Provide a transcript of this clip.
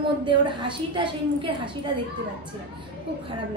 মধ্যে ওর হাসিটা, সেই মুখের হাসিটা দেখতে পাচ্ছি না, খুব খারাপ।